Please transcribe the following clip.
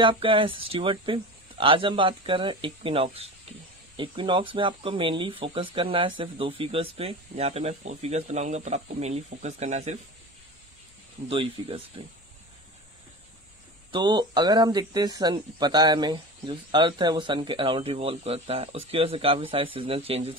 आपका है स्टीवर्ट पे। आज हम बात कर रहे हैं इक्विनॉक्स की। इक्विनॉक्स में आपको मेनली फोकस करना है सिर्फ दो फिगर्स पे। यहाँ पे मैं फोर फिगर्स बनाऊंगा, पर आपको मेनली फोकस करना है सिर्फ दो ही फिगर्स पे। तो अगर हम देखते हैं सन, पता है हमें जो अर्थ है वो सन के अराउंड रिवॉल्व करता है, उसकी वजह से काफी सारे सीजनल चेंजेस।